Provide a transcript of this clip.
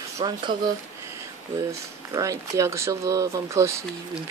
Front cover with right Thiago Silva, Van Persie,